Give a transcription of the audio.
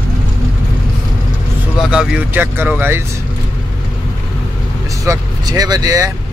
सुबह का view check करो गाइस, इस वक्त 6 बजे है।